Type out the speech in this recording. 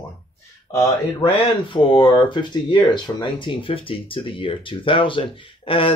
It ran for 50 years, from 1950 to the year 2000, and